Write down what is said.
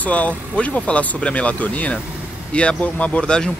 Pessoal, hoje eu vou falar sobre a melatonina e é uma abordagem um